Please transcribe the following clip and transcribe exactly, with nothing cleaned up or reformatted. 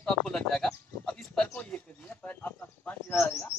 तो आपको लग जाएगा। अब इस पैर को ये करिए, पैर आपका बाएं सीधा रहेगा।